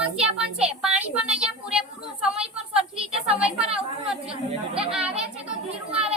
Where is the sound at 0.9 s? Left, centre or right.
Centre.